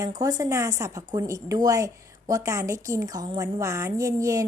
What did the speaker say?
ยังโฆษณาสรรพคุณอีกด้วย ว่าการได้กินของหวานๆเย็นๆ